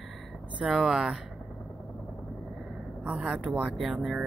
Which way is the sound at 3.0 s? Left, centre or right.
Centre.